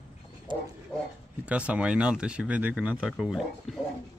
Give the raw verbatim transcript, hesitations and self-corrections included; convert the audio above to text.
E casa mai înaltă și vede când atacă ulii.